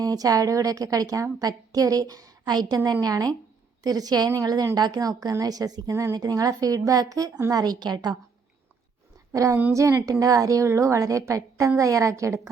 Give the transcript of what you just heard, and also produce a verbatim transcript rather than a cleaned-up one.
ചായയുടെ കൂടെയൊക്കെ കഴിക്കാൻ പറ്റിയൊരു ഐറ്റം തന്നെയാണ്. തീർച്ചയായും നിങ്ങളിത് ഉണ്ടാക്കി നോക്കുമെന്ന് വിശ്വസിക്കുന്നു. എന്നിട്ട് നിങ്ങളെ ഫീഡ്ബാക്ക് ഒന്ന് അറിയിക്കാം കേട്ടോ. ഒരു അഞ്ച് മിനിറ്റിന്റെ കാര്യമേ ഉള്ളൂ, വളരെ പെട്ടെന്ന് തയ്യാറാക്കിയെടുക്കാം.